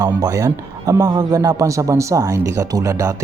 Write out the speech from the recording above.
Taong bayan ang mga kaganapan sa bansa, hindi katulad dati.